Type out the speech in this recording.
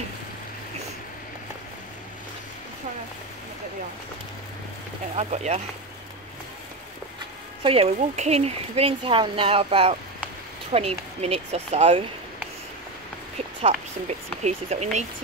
I'm trying to look at the ice. Yeah, I got you. So yeah, we're walking. We've been in town now about 20 minutes or so. Picked up some bits and pieces that we need to